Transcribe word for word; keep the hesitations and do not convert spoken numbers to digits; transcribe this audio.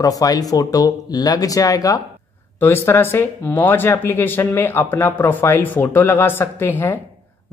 Profile photo लग जाएगा। तो इस तरह से मौज एप्लीकेशन में अपना प्रोफाइल फोटो लगा सकते हैं।